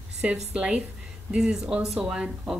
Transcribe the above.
Saves life. This is also one of